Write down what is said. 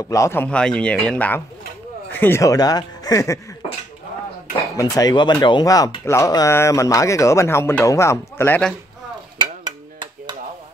Lỗ thông hơi nhiều nhiều nha anh Bảo. Vô đó. Mình xì qua bên ruộng phải không? Cái lỗ mình mở cái cửa bên hông bên ruộng phải không? Toilet á.